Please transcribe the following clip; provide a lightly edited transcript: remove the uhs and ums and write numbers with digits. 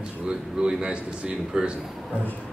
It's really, really nice to see it in person.